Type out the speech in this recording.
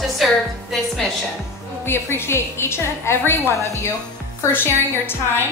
To serve this mission. We appreciate each and every one of you for sharing your time.